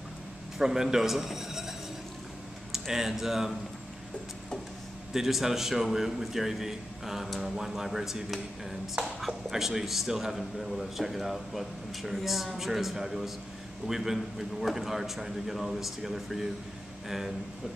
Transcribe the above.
From Mendoza. And they just had a show with Gary Vee on Wine Library TV, and actually still haven't been able to check it out, but I'm sure it's fabulous. But we've been working hard trying to get all this together for you and put